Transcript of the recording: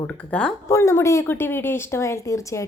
കൊടുക്കുക. അപ്പോൾ നമ്മുടെ ഈ കുട്ടി വീഡിയോ ഇഷ്ടമായാൽ തീർച്ചയായിട്ടും.